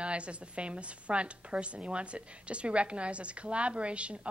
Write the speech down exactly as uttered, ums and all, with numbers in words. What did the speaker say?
As the famous front person. He wants it just to be recognized as collaboration.